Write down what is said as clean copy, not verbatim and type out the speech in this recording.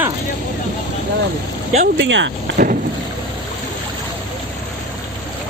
ஏன் விட்டீங்க?